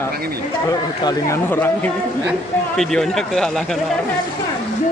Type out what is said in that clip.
Orang ini. Kalingan orang ini. Videonya kehalangan orang.